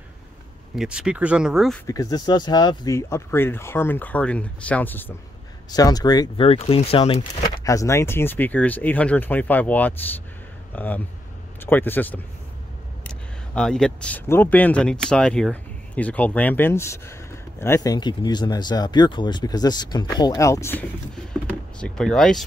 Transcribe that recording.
You get speakers on the roof because this does have the upgraded Harman Kardon sound system. Sounds great, very clean sounding, has 19 speakers, 825 watts. It's quite the system. You get little bins on each side here. These are called ram bins, and I think you can use them as beer coolers because this can pull out. So you can put your ice.